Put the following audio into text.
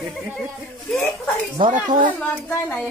ধরো তো। লজ্জায় নাই।